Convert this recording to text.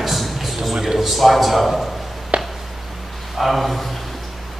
As soon as we get the slides up.